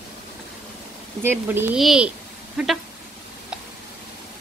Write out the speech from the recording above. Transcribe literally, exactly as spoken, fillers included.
जेबड़ी हटो।